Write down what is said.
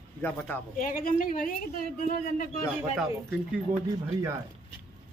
जा बताओ। एक जन नहीं भरी कि दोनों जन ने गोदी बताओ किनकी गोदी भरी है?